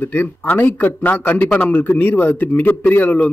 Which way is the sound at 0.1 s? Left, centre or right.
Left.